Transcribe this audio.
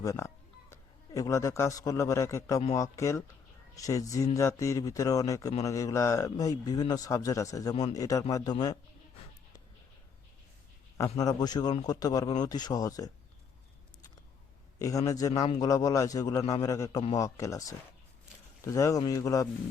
না। এগুলাতে কাজ করলে পরে এক একটা মোয়াক্কেল, সেই জিন জাতির ভিতরে অনেক মানে এগুলা ভাই বিভিন্ন সাবজেক্ট আছে, যেমন এটার মাধ্যমে আপনারা বশীকরণ করতে পারবেন অতি সহজে। এখানে যে নামগুলা বলা হয়েছে এগুলা নামের এক একটা মোয়াক্কেল আছে। তো যাই হোক, আমি এগুলা।